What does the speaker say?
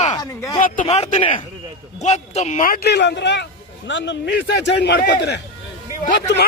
ಗೊತ್ತು ಮಾಡ್ತೀನಿ. ಗೊತ್ತು ಮಾಡ್ಲಿಲ್ಲ ಅಂದ್ರೆ ನನ್ನ ಮೀಸೆ ಚೇಂಜ್ ಮಾಡ್ಕೋತೀನಿ. ಗೊತ್ತು.